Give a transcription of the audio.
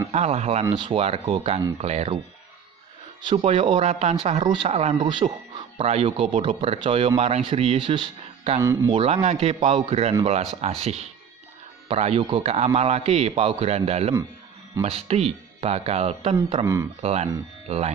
Allah lan swarga kang kleru. Supaya ora tansah rusak lan rusuh, prayoga padha percaya marang Sri Yesus kang mulangake paugeran welas asih. Prayoga kaamalake paugeran dalem mesti bakal tentrem lan.